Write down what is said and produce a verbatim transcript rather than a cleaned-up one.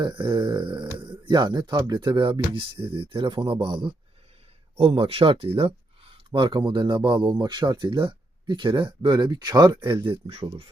E, yani tablete veya bilgis telefona bağlı olmak şartıyla, marka modeline bağlı olmak şartıyla bir kere böyle bir kar elde etmiş olursunuz.